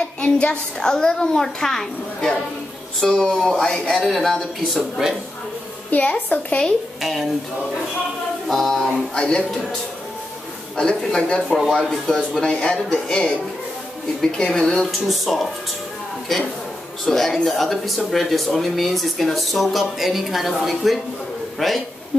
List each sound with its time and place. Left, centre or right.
0.2 s a child's voice: centre
3.9 s a child's voice: centre
4.7 s speech: centre
5.9 s a woman's voice: left
7.0 s speech: centre
8.5 s speech: centre
9.1 s speech: centre
10.8 s a child's voice: centre
11.5 s a child's voice: centre
17.0 s a child's voice: centre